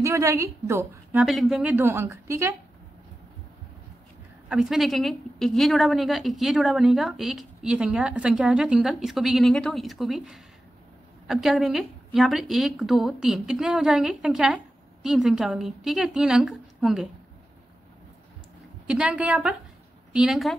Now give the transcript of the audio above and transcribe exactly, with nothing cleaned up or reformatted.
कितनी हो जाएगी? दो। यहाँ पे लिख देंगे दो अंक, ठीक है। अब इसमें देखेंगे एक ये जोड़ा बनेगा, एक ये जोड़ा बनेगा, एक ये संख्या संख्या है जो सिंगल, इसको भी गिनेंगे तो इसको भी। अब क्या करेंगे, यहाँ पर एक दो तीन, कितने हो जाएंगे संख्याएं? तीन संख्या होंगी, ठीक है, तीन अंक होंगे। कितने अंक हैं यहाँ पर? तीन अंक है।